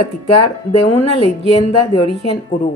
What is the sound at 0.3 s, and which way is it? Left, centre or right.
Speech, centre.